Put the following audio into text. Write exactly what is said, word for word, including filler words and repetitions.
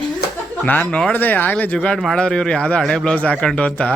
ನಾನು ನೋಡಿದೆ ಆಗ್ಲೇ ಜುಗಾಡ್ ಮಾಡೋರು ಇವ್ರು ಯಾವ್ದೋ ಹಳೆ ಬ್ಲೌಸ್ ಹಾಕೊಂಡು ಅಂತ.